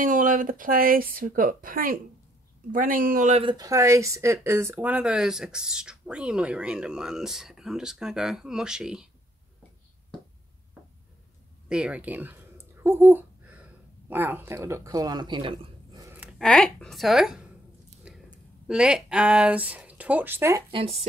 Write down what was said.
All over the place. We've got paint running all over the place. It is one of those extremely random ones, and I'm just going to go mushy there again. Woohoo. Wow, that would look cool on a pendant. All right, so let us torch that and see.